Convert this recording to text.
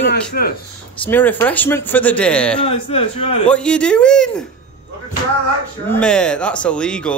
It's my refreshment for the day. No, it's this, right. What are you doing? Mate, that's illegal.